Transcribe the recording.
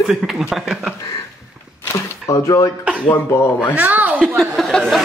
Think, Maya. I'll draw like one ball myself. No!